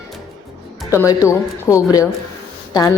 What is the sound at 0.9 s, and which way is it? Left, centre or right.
Speech, centre.